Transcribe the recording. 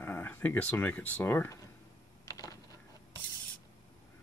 I think this will make it slower.